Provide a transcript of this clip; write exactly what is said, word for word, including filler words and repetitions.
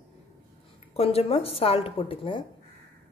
கொஞ்சமாக சால்ட் போட்டுக்கிறேன்.